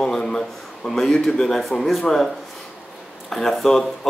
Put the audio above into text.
On my YouTube that I'm from Israel, and I thought,